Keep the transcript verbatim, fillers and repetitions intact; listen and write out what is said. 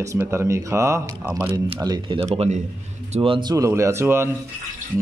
Meter mi kha amalin a lei theih leh bawk a ni. Chuan chu lo leh ah chuan.